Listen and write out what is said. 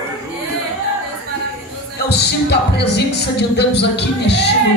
Eu sinto a presença de Deus aqui neste lugar.